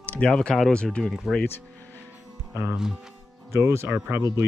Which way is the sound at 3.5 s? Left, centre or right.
Right.